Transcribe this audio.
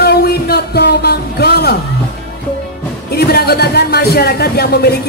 Winoto Manggolo. Ini beranggotakan masyarakat yang memiliki